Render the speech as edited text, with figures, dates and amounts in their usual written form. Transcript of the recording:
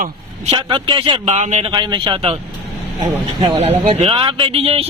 Shoutout kayo, sir. Baka meron kayo may shoutout. Ay, wala, wala lang ba? Baka pwede nyo.